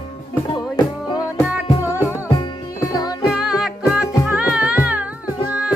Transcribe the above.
কইও না গো, দিও না কথা।